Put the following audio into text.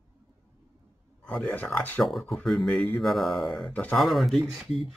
Og det er altså ret sjovt at kunne følge med i, hvad der sejler jo en del skib.